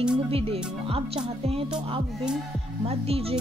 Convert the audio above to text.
हींग भी दे रही हूँ। आप चाहते हैं तो आप हींग मत दीजिए।